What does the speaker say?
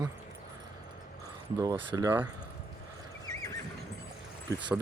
До Василя. Підсадив.